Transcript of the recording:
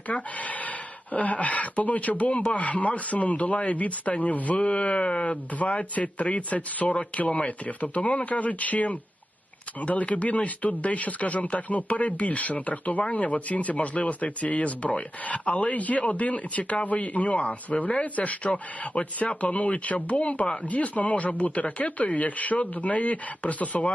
Плануюча бомба максимум долає відстань в 20, 30, 40 кілометрів. Тобто, мовно кажучи, далекобійність тут дещо, скажімо так, ну, перебільшене трактування в оцінці можливостей цієї зброї. Але є один цікавий нюанс. Виявляється, що оця плануюча бомба дійсно може бути ракетою, якщо до неї пристосувати.